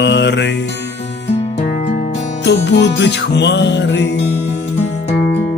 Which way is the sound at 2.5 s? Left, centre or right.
Left.